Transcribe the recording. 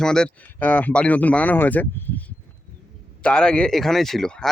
আমাদের বাড়ি নতুন বানানো হয়েছে, তার আগে এখানেই ছিল। আর।